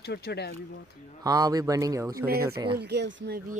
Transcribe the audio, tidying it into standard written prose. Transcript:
छोटे छोटे अभी बहुत। हाँ अभी बनेंगे वो छोटे छोटे हैं। स्कूल के उसमें भी।